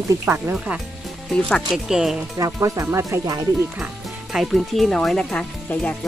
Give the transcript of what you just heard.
ติดฝักแล้วค่ะ มีฝักแก่ๆเราก็สามารถขยายได้อีกค่ะใครพื้นที่น้อยนะคะแต่อยากจะ